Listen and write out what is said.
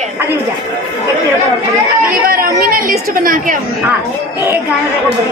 अभी जा। अगली बार आऊंगी ना, लिस्ट बना के आऊंगी। हाँ, एक गाना देखो।